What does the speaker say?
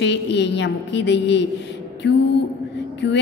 એ અહીંયા મૂકી દઈએ. ક્યુ.